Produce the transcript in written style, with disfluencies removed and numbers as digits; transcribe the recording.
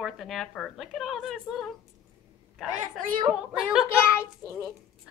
Forth an effort. Look at all those little guys. That's cool. Little guys.